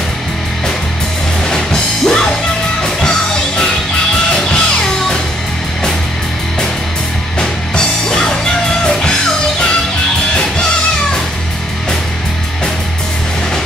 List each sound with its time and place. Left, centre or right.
1.5 s music: centre
7.3 s music: left